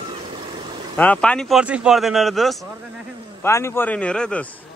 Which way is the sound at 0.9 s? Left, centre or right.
Centre.